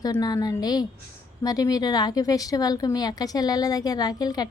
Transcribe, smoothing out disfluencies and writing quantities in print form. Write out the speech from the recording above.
తున్నానండి. మరి మీరు రాఖీ ఫెస్టివల్కు మీ అక్క చెల్లెళ్ళ దగ్గర రాఖీలు.